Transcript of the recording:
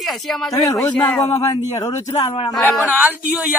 તમે રોજ માંગવામાં ફાંદી યાર, રોજ ચલા હાલવાના. પણ હાલ દિયો.